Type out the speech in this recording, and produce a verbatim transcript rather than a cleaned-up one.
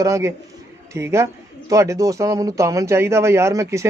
کراں گے، ٹھیک آ۔ تہاڈے دوستاں دا مینوں تعاون چاہیدا وا یار، میں کسے۔